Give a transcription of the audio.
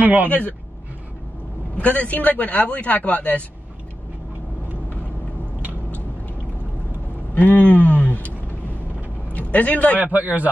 Because it seems like whenever we talk about this, it seems like... I'm going to put yours up.